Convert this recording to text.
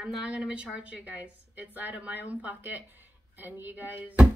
I'm not gonna charge you guys. It's out of my own pocket, and you guys.